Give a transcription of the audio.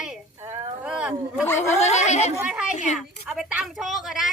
เออ มวยไทยเนี่ยเอาไปตั้งโชว์ก็ได้